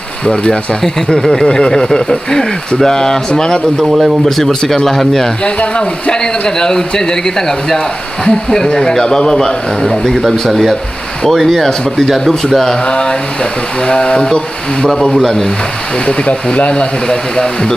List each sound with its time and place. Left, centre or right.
0.2 s speech: left
4.4 s speech: centre
5.4 s speech: left
10.5 s speech: centre
12.8 s speech: left
15.1 s speech: centre
16.1 s speech: left
17.1 s speech: centre